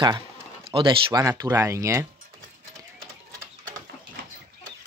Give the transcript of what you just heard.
Odeszła naturalnie.